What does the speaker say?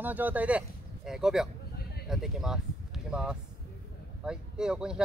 この状態で5秒やっていきます。いきます。はい。で、横に開